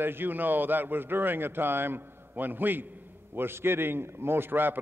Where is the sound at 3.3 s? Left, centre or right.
Right.